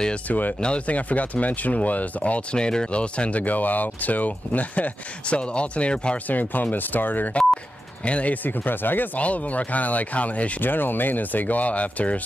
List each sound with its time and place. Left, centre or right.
0.3 s speech: left
0.6 s speech: left
6.2 s speech: left
7.3 s speech: left
9.2 s speech: left
10.6 s speech: left